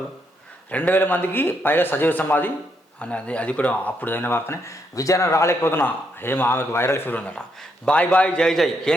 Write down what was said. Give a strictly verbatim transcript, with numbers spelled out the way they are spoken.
రెండు వేల మందికి పైగా సజీవ సమాధి అని అది అది కూడా అప్పుడు అయిన వార్తనే. విచారణ రాలేకపోతున్నా హేమ, ఆమెకు వైరల్ ఫీవర్ ఉందట. బాయ్ బాయ్ జై జై.